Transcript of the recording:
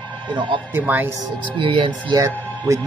Optimized experience yet with